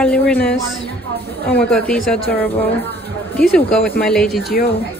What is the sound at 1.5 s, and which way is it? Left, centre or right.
Speech, centre.